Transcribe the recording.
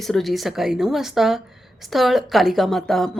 रोजी सकाळी 9 वाजता, स्थळ कालिका माता.